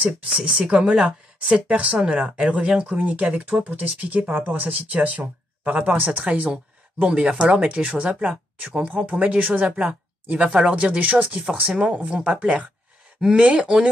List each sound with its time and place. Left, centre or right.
0.3 s speech: right